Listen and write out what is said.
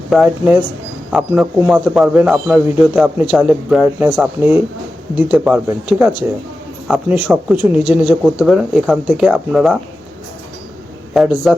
Brightness আপনার কমাতে পারবেন, আপনার ভিডিওতে আপনি চাইলে ব্রাইটনেস আপনি দিতে পারবেন, ঠিক আছে। আপনি সব কিছু নিজে নিজে করতে পারেন। এখান থেকে আপনারা অ্যাডজাস্ট।